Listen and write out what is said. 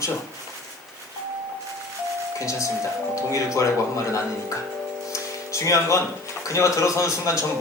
괜찮습니다. 동의를 구하려고 한 말은 아니니까. 중요한 건 그녀가 들어서는 순간 전.